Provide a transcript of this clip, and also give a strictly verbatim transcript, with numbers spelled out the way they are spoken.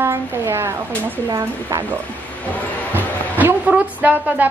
Kaya okay na silang itago. Yung fruits daw to dapat.